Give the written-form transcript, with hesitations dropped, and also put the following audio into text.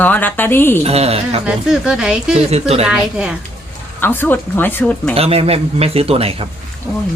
อ๋อลอตเตอรี่ เออครับผม แล้วซื้อตัวใดคือ ซื้อตัวใด ซื้อหลายแท้ เอาสูตรหวยสูตรแหม่ เออแม่ซื้อตัวไหนครับ โอ้ย